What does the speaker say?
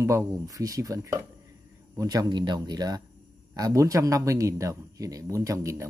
Bao gồm phí ship vận chuyển. 400.000 đồng thì là 450.000 đồng, chứ để 400.000 đồng.